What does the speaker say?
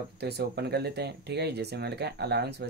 तो इसे ओपन कर लेते हैं, ठीक है। जैसे मैंने लिखा है अलार्म्स।